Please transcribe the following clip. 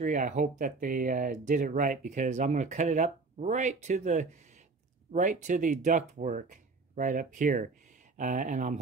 I hope that they did it right, because I'm going to cut it up right to the ductwork right up here, and I'm